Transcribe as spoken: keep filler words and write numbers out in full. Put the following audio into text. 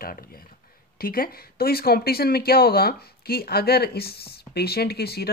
Start हो जाएगा। ठीक है, तो इस कंपटीशन में क्या होगा कि अगर इस पेशेंट के सीरम।